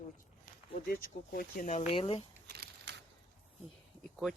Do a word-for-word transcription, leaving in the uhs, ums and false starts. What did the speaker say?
Водичку коті налили. І, і коті.